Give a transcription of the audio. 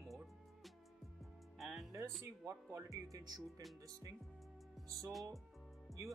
Mode, and let's see what quality you can shoot in this thing. So you